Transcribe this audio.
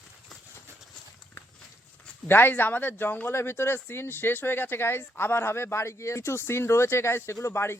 Guys, আমাদের জঙ্গলের ভিতরে সিন শেষ হয়ে গেছে গাইজ, আবার হবে বাড়ি গিয়ে। কিছু সিন রয়েছে গাইজ, সেগুলো বাড়ি।